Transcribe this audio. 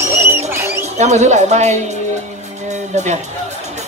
Em phải giữ lại mai nhận tiền.